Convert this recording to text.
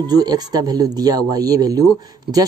जो x का value दिया हुआ है ये वैल्यू जस्ट।